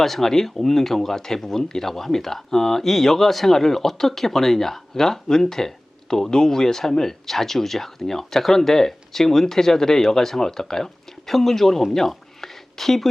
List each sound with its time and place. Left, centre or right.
0.0 s speech: centre
11.3 s speech: centre